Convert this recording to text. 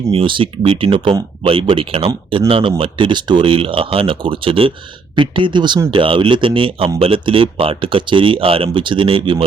Music ബീറ്റിനൊപ്പം വൈബടിക്കണം എന്നാണ് മറ്റൊരു സ്റ്റോറിയിൽ അഹാന കുറിച്ചത്. പിറ്റേ ദിവസം രാവിലെ തന്നെ അമ്പലത്തിലെ പാട്ട് കച്ചേരി ആരംഭിച്ചതിനെ.